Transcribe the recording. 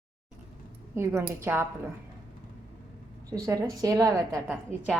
ఇదిగోండి చేపలు చూసారా, శీలావతి అట ఈ చేప.